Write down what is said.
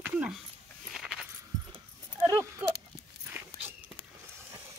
ना, रुक।